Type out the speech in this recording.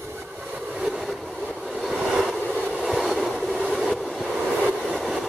(no speech)